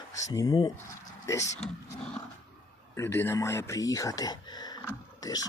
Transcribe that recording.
Сніму, десь людина має приїхати. Теж.